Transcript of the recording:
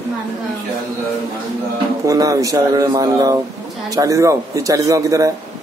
Vishalgarh, Mangaon. Poona, Vishalgarh, Mangaon, Chalisgaon. ये चालीसगांव किधर है?